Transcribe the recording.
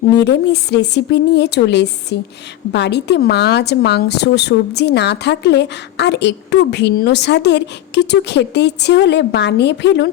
নিরামিষ রেসিপি নিয়ে চলে এসেছি। বাড়িতে মাছ, মাংস, সবজি না থাকলে আর একটু ভিন্ন স্বাদের কিছু খেতে ইচ্ছে হলে বানিয়ে ফেলুন।